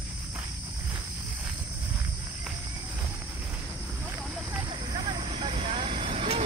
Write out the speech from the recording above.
언덕 살짝 올라가는 신발이라.